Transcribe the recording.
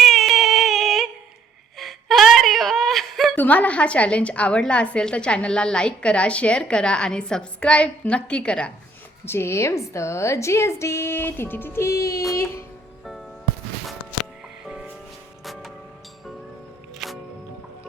अरे वा! तुम्हाला हा चॅलेंज आवडला असेल तर चॅनलला लाईक करा, शेअर करा आणि सबस्क्राईब नक्की करा. James the GSD T T T T.